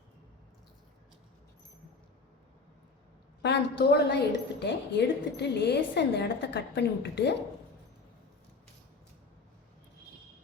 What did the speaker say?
இப்போ நான் அந்த தோலெல்லாம் எடுத்துட்டேன். எடுத்துட்டு லேசாக இந்த இடத்த கட் பண்ணி விட்டுட்டு.